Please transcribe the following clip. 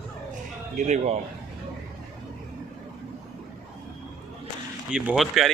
ये देखो आप, ये बहुत प्यारी।